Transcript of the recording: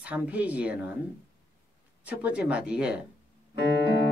3페이지에는 첫 번째 마디에.